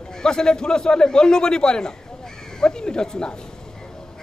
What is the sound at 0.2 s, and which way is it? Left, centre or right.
A woman's voice, centre.